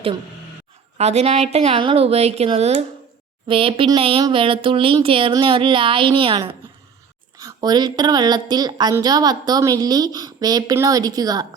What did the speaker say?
അതിനായിട്ട് ഞങ്ങൾ ഉപയോഗിക്കുന്നത് വേപ്പെണ്ണയും വെളുത്തുള്ളിയും ചേർന്ന ഒരു ലായനിയാണ്. 1 ലിറ്റർ വെള്ളത്തിൽ 5ഓ 10ഓ മില്ലി വേപ്പെണ്ണ ഒഴിക്കുക.